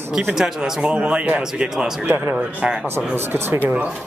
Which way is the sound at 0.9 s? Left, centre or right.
Right.